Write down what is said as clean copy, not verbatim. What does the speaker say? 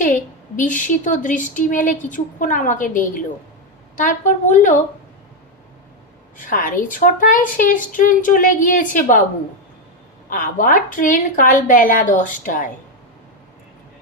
বিস্মিত দৃষ্টি মেলে কিছুক্ষণ আমাকে দেখল, তারপর বলল, 6:30টায় শেষ ট্রেন চলে গিয়েছে বাবু, আবার ট্রেন কাল বেলা 10টায়।